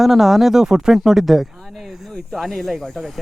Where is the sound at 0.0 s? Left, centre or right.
Centre.